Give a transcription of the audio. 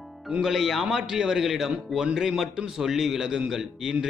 உங்களை ஏமாற்றியவர்களிடம் ஒன்றை மட்டும் சொல்லி விலகுங்கள். இன்று.